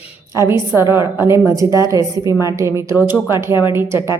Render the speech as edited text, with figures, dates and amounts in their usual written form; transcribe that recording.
આવી સરળ અને મજેદાર રેસીપી માટે મિત્રો, જો કાઠિયાવાડી ચટાક.